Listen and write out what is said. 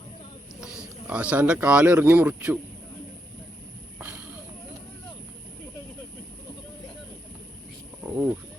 ആശാന്റെ കാലെറിഞ്ഞു മുറിച്ചു. ഓ.